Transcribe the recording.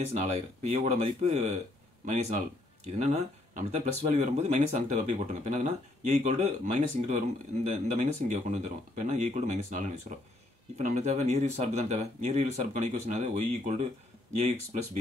-4000. இப்போ ஏவோட மதிப்பு -4. இது என்னன்னா நம்மள்ட்ட ப்ளஸ் வேல்யூ வரும்போது மைனஸ் அங்கிட்ட அப்படியே போட்டுருங்க. இப்போ என்னன்னா ஏ equal to minus இங்கிட்டு வரும், இந்த மைனஸ் இங்கே கொண்டு வந்துடும். இப்போ என்ன ஏ ஈக்குவல் டு -4ன்னு வச்சுக்கிறோம். இப்போ நம்மளுக்கு தேவை நேரியல் சார்பு தான் தேவை. நேரியல் சார்புக்கான ஈக்குவேஷன் அது y equal to ax plus b.